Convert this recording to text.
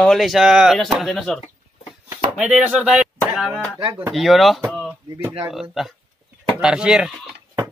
Huli sa Dinosaur, dinosaur. May dinosaur tayo. Dragon. Iyo no? Oo. Baby dragon. Tarsier.